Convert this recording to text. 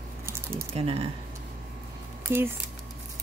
He's